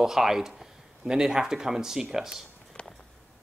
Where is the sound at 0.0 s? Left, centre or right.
Centre.